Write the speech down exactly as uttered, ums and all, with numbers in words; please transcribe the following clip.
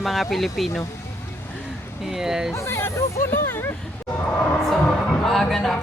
Mga Pilipino. Yes. So, maaga na.